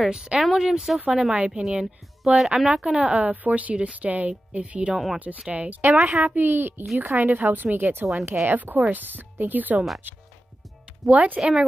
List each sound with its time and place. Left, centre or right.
0.0 s speech: centre
3.0 s a woman's voice: right
4.9 s speech: centre
5.5 s a woman's voice: right
11.1 s a woman's voice: right